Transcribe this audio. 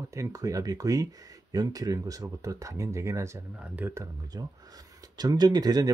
탱크의 압이 거의 0kg인 것으로부터 당연 예견하지 않으면 안 되었다는 거죠. 정전기 대전.